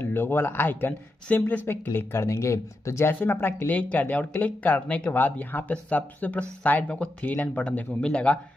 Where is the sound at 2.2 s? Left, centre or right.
Left.